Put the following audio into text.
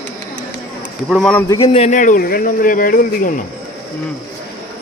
ఇప్పుడు మనం దిగింది ఎన్ని అడుగులు? 250 అడుగులు దిగి ఉన్నాం.